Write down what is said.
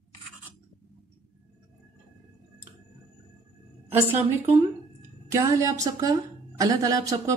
अस्सलाम वालेकुम, क्या हाल है आप सबका? अल्लाह ताला आप सबको।